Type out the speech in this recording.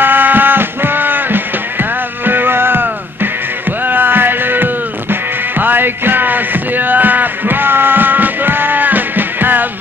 Everywhere where I look, I can see a problem.